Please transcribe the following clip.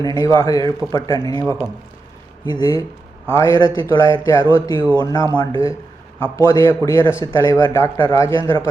நினைவாக எழுப்பப்பட்ட நினைவகம். இது 1961ஆம் ஆண்டு அப்போதைய குடியரசுத் தலைவர் டாக்டர் ராஜேந்திர.